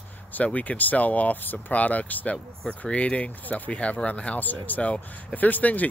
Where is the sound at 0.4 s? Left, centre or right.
Left.